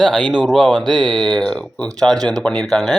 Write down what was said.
500 ரூபா வந்து சார்ஜ் வந்து பண்ணியிருக்காங்க.